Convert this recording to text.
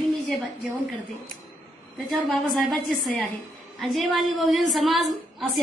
मी जे जेवण करते त्याच्यावर बाबासाहेबांचीच सही आहे आणि जे माझी बहुजन समाज असेल.